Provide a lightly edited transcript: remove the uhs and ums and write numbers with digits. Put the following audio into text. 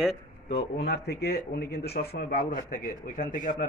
তো ওনার থেকে, উনি কিন্তু সবসময় বাবুরহাট থাকে, ওইখান থেকে আপনার।